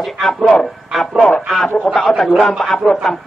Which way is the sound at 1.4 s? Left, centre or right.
Centre.